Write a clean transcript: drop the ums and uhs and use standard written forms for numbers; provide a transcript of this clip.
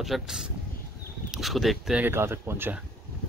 Projects, उसको देखते हैं कि कहाँ तक पहुँचे हैं।